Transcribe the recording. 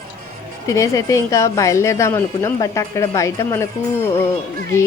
తినేసి అయితే ఇంకా బయలుదేరదాం అనుకున్నాం. బట్ అక్కడ బయట మనకు.